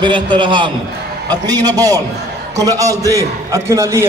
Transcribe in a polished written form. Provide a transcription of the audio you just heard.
Berättade han att mina barn kommer aldrig att kunna leva.